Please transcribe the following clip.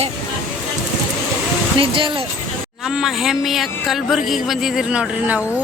ನಿಜ ನಮ್ಮ ಹೆಮ್ಮೆಯ ಕಲಬುರ್ಗಿಗೆ ಬಂದಿದ್ದೀರಿ ನೋಡ್ರಿ ನಾವು.